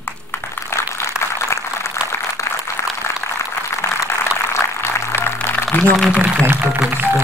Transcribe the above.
Binomio perfetto questo.